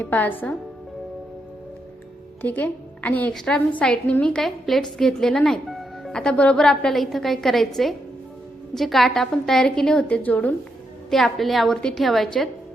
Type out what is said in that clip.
हे पहा असं, ठीक आहे. आणि एक्स्ट्रा मी साईडने मी काय प्लेट्स घेतलेल्या नाहीत. आता बरोबर आपल्याला इथं काय करायचंय, जे काठ आपण तयार केले होते जोडून ते आपल्याला यावरती ठेवायचे आहेत.